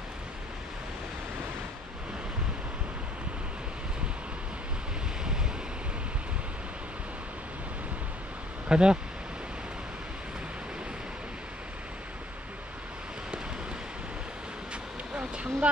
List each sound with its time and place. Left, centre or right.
5.2 s waves: centre
8.6 s a sound: right
14.7 s vehicle: right